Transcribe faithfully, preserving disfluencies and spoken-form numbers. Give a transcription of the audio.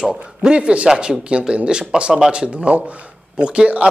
Pessoal, grife esse artigo quinto aí, não deixa passar batido não, porque a